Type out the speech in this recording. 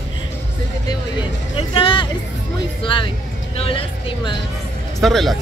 Se siente muy bien. Es muy suave, no lastima. Está relax.